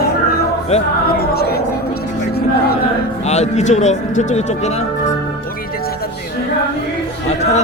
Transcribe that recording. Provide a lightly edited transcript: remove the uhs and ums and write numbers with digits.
예? 아, 이쪽으로, 저쪽에 쫓겨나? 거기 이제 차단돼요. 아, 차단.